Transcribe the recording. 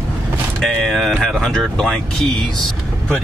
and had 100 blank keys. Put